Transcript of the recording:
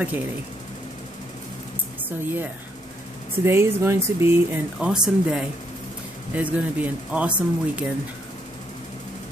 Katie. So yeah, today is going to be an awesome day. It's going to be an awesome weekend.